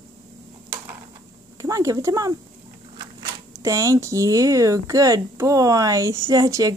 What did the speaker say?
Come on, give it to Mom. Thank you. Good boy. Such a